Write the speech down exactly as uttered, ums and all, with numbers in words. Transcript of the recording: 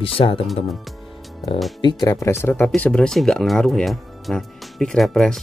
Bisa teman-teman. E, peak refresh rate, tapi sebenarnya sih nggak ngaruh ya. Nah, peak refresh.